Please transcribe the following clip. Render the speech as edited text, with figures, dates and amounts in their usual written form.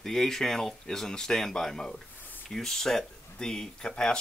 The A channel is in the standby mode. You set the capacitor.